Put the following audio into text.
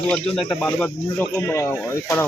হওয়ার জন্য একটা বারবার বিভিন্ন রকম করা।